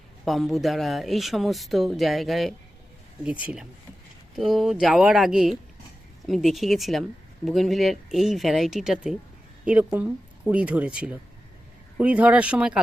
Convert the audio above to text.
পম্বুদারা, এই সমস্ত জায়গায় গেছিলাম। তো যাওয়ার আগে আমি দেখে গেছিলাম বুগেনভিলিয়ার এই ভ্যারাইটিটাতে এরকম কুড়ি ধরেছিল। কুড়ি ধরার সময়।